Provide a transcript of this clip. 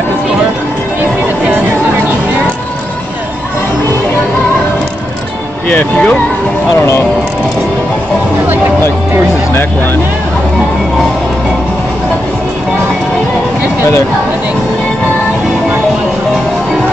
Do you see the pictures underneath there? Yeah, if you go, I don't know, like towards his neckline. Right there. I think.